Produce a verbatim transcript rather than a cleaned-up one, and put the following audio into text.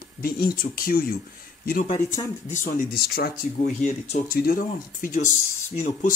be in to kill you. You know, by the time this one they distract you, go here, they talk to you, the other one, if you just, you know, post.